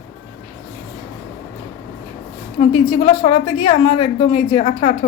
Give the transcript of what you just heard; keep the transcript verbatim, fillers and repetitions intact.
পিঞ্চিগুলো সরাতে গিয়ে আমার একদম এই যে আঠা আঠা।